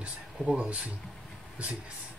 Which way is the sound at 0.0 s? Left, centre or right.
Right.